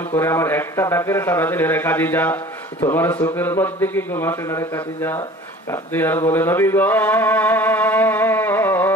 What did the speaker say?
করে আমার একটা ডাকের সাড়া দিলে রে খাদিজা, তোমার চোখের মধ্যে কি ঘুম আসে না রে খাদিজা? কাঁদতে আর বলে, নবী গো,